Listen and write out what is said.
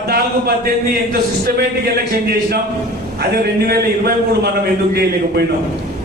14-18 ఎంత systematic election చేసినాం, అదే 2023 మనం ఎందుకు చేయలేకపోయినాం?